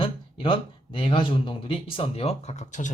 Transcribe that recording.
이런 네 가지 운동들이 있었는데요. 각각 천천히.